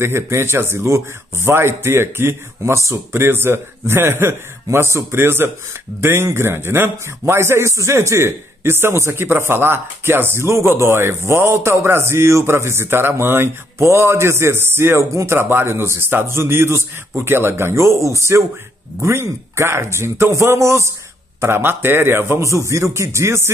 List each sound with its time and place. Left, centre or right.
0.0 s a man's voice: right
21.4 s a man's voice: right
22.4 s speech: right